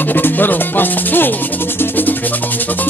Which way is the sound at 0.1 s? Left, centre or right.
Left.